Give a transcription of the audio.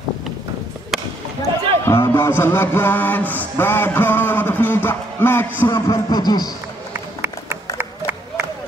That's a leg glance. Back corner of the field. Maximum from Prajeesh.